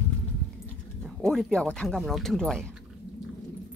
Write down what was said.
오리뼈하고 단감을 엄청 좋아해요.